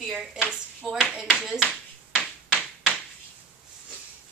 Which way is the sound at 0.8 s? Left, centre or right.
Centre.